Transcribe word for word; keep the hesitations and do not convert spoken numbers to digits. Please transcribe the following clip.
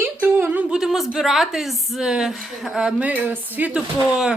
То ну, будемо збирати з е, ми, світу по.